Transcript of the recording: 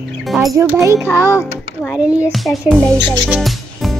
आजो भाई खाओ, तुम्हारे लिए स्पेशल दही चाहिए।